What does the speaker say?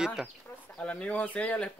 Al amigo José y a la esposa.